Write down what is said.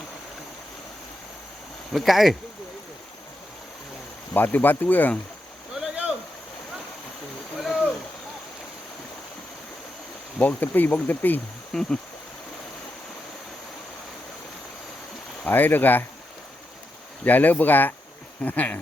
Lekat eh. Batu-batu je. Bawa ke tepi, bawa ke tepi. Air derah. Jala berat.